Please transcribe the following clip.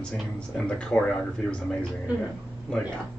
Scenes, and the choreography was amazing again. Like,